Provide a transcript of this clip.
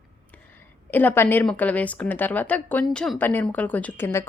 ఇలా పన్నీర్ ముక్కలు వేసుకున్న తర్వాత కొంచెం పన్నీర్ ముక్కలు కొంచెం కింద.